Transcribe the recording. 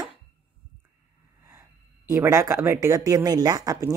ഇവിടെ വെട്ടുകത്തിയൊന്നും ഇല്ല. അപ്പം.